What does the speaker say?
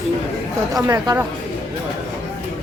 તો તમે કરો.